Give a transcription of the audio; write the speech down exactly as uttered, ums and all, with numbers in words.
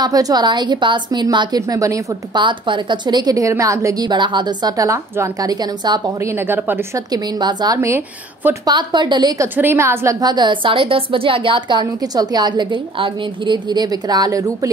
पर चौराहे के पास मेन मार्केट में बने फुटपाथ पर कचरे के ढेर में आग लगी, बड़ा हादसा टला। जानकारी के अनुसार पोहरी नगर परिषद के मेन बाजार में फुटपाथ पर डले कचरे में आज लगभग साढ़े दस बजे अज्ञात कारणों के चलते आग लग गई। आग ने धीरे धीरे विकराल रूप।